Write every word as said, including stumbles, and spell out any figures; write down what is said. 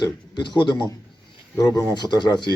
Підходимо, робимо фотографії.